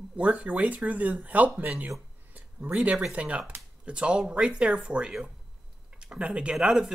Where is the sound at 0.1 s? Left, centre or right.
Right.